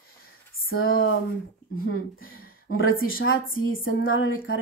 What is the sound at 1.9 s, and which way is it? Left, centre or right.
Speech, left.